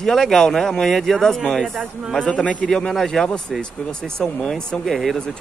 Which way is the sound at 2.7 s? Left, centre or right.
Centre.